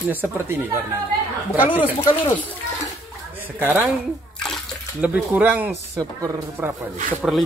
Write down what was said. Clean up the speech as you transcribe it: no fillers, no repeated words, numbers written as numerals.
Ini seperti ini warnanya. Buka lurus, buka lurus. Sekarang lebih kurang seperberapa ini? 1/5.